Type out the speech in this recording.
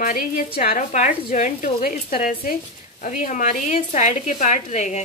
हमारे ये चारों पार्ट जॉइंट हो गए इस तरह से। अभी हमारे ये साइड के पार्ट रह गए।